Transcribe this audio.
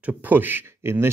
to push in this.